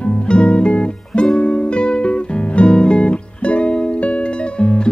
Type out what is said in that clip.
(no speech)